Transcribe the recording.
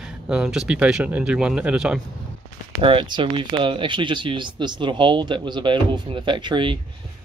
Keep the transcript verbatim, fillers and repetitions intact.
Um, just be patient and do one at a time. Alright, so we've uh, actually just used this little hole that was available from the factory.